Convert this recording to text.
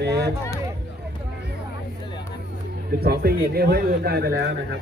มตร 12 ปีหญิงนี่ห้วยอื้นได้ไปแล้วนะครับ